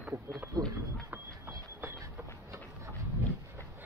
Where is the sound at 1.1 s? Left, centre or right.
Right.